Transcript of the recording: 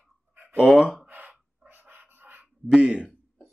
O, B.